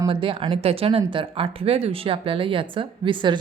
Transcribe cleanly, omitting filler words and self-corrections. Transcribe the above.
मध्ये आणि त्याच्यानंतर 8व्या दिवशी आपल्याला याचं विसर्जन.